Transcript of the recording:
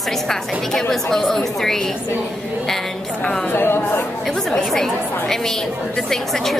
Studies class. I think it was 003, and it was amazing. I mean, the things that you